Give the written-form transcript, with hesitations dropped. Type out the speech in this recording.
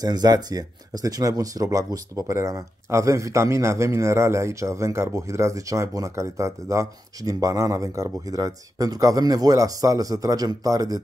Senzație! Ăsta e cel mai bun sirop la gust, după părerea mea. Avem vitamine, avem minerale aici, avem carbohidrați de cea mai bună calitate, da? Și din banană avem carbohidrați. Pentru că avem nevoie la sală să tragem tare de